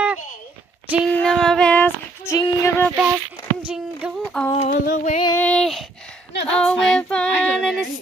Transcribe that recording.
Jingle bells, jingle bells, jingle all the way. No, that's fine. Oh, what fun it is.